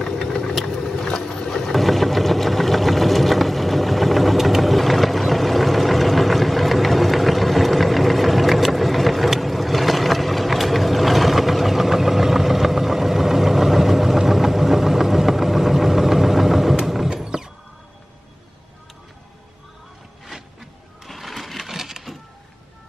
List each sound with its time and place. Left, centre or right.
0.2 s vehicle: centre
0.9 s boat: centre
1.7 s sewing machine: centre
16.8 s a sound: centre
17.1 s door: centre
21.1 s sewing machine: centre